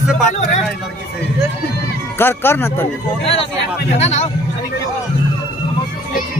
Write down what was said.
से बात करना है लड़की से। कर कर ना तनी।